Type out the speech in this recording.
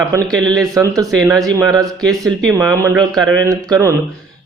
स्थापन केलेले संत सेनाजी महाराज केशशिल्पी महामंडळ कार्यान्वित करून.